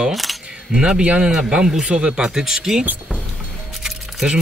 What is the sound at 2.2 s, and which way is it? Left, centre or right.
Speech, centre.